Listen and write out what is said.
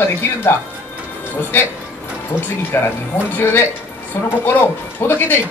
ができるんだ。そして栃木から日本中へその心を届けていく。